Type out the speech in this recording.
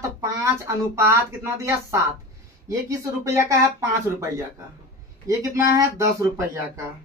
तो 5 अनुपात कितना दिया 7। ये किस रुपया का है, 5 रुपया का। ये कितना है 10 रुपया का।